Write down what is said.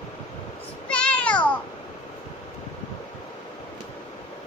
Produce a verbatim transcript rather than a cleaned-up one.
Sparrow.